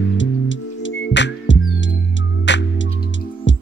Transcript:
(no speech)